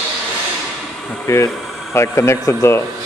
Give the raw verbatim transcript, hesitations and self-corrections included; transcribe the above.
Okay, I connected the